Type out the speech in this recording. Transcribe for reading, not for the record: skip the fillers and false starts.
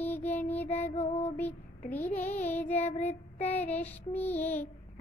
ഗണിതഗോപി ത്രിരേജവൃത്തരശ്മിയെ.